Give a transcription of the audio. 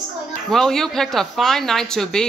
Well, you picked a fine night to be